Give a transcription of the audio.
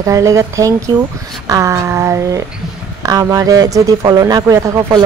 দেখার লেগে thank you. আর আমারে যদি ফলো না করে থাকো, ফলো।